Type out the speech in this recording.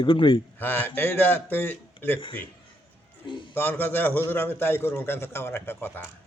হ্যাঁ, এইটা তুই লিখবি। তখন কথা, হুজুর আমি তাই করবো, কিন্তু আমার একটা কথা।